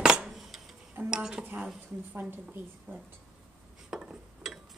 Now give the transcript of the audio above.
And mark it out on the front of the piece of wood.